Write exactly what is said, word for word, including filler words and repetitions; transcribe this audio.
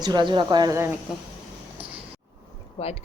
ঝুরা ঝুরা করা যায় নাকি। হোয়াইট।